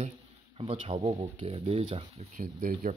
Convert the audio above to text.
한번 접어 볼게요. 4장 이렇게 4겹.